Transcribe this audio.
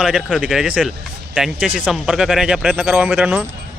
जर खरेदी करायची असेल, त्यांच्याशी संपर्क करण्याचा प्रयत्न करावा मित्रांनो.